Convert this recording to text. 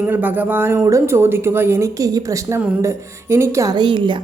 നിങ്ങൾ ഭഗവാനോടും ചോദിക്കുക, എനിക്ക് ഈ പ്രശ്നമുണ്ട്, എനിക്കറിയില്ല.